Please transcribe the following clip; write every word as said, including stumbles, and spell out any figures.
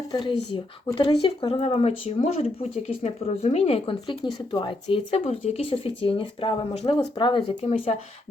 Терезів. У Терезів королева мечів можуть бути якісь непорозуміння і конфліктні ситуації. Це будуть якісь офіційні справи, можливо, справи з якимись.